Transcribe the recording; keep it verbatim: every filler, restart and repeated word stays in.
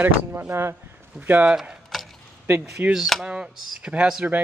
And whatnot. We've got big fuse mounts, capacitor bank.